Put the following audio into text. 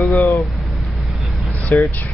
Google, search.